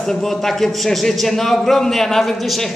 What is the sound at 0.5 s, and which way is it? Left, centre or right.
A man's voice, centre.